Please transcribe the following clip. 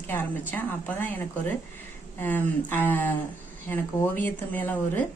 ஆரம்பித்தேன். அப்போ தான் எனக்கு ஓவியத்து மேலே ஒரு